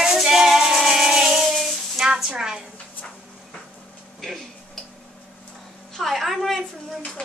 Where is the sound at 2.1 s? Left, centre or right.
Centre.